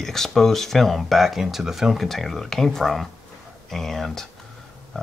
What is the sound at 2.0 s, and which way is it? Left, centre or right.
Speech, centre.